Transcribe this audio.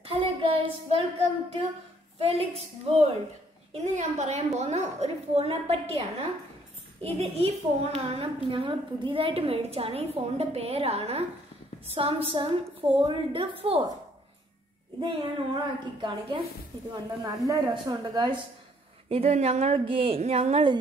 Hello guys, welcome to Felix World. ഇന്ന് ഞാൻ പറയാൻ പോകുന്ന ഒരു ഫോണിനെ പറ്റിയാണ്. ഈ ഫോണാണ് ഞങ്ങൾ പുതിയതായിട്ട് മേടിച്ചാണ്. ഈ ഫോണിന്റെ പേരാണ് സാംസങ് ഫോൾഡ് 4. ഇത് ഞാൻ ഓണാക്കി കാണിക്കാം. ഇത് കണ്ട നല്ല രസമുണ്ട് ഗൈസ്. ഇത് ഞങ്ങൾ.